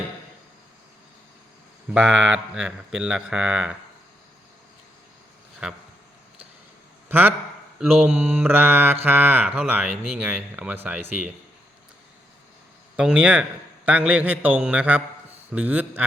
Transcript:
บาทเป็นราคา ครับ พัดลมราคาเท่าไหร่นี่ไงเอามาใส่สิ ตรงนี้ตั้งเลขให้ตรงนะครับหรือ